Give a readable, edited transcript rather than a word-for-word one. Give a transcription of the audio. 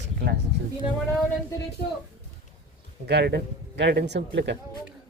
Class. Garden garden संपलं का?